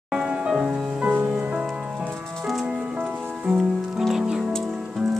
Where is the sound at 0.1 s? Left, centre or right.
Centre.